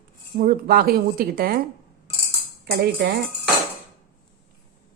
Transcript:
முழு பாகையும் ஊற்றிக்கிட்டேன், கிளறிட்டேன்.